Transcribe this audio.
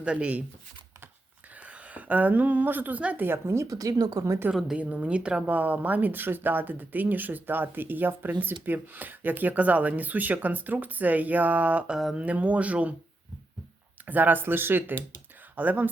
Водолей. Ну, може, тут знаєте як, мені потрібно кормити родину, мені треба мамі щось дати, дитині щось дати. І я, в принципі, як я казала, несуща конструкція, я не можу зараз лишити. Але вам